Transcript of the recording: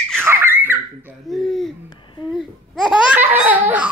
Balikin ke ade.